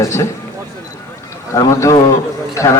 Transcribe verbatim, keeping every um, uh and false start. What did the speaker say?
আছে, তার মধ্যেও খেলা।